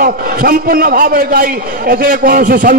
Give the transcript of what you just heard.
ସମ୍ପୂର୍ଣ୍ଣ ଭାବରେ ଦାୟୀ, ଏଥିରେ କୌଣସି।